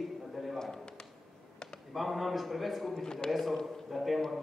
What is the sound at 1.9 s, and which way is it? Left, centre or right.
A man's voice, centre.